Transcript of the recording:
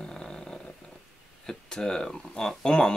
Et oma.